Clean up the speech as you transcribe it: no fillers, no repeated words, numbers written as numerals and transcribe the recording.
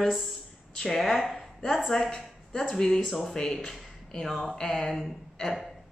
Chair, that's really so fake, you know, and at